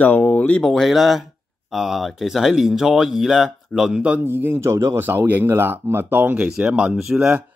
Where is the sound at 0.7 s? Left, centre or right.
Centre.